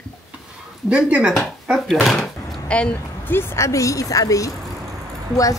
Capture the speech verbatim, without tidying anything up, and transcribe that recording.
Donne tes mains. Hop là. And this abbaye is abbaye was.